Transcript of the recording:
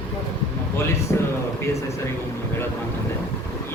ನಮ್ಮ police PSI ಸರಿಗೆ ಒಂದು ಹೇಳೋದು ಮಾತಂದರೆ.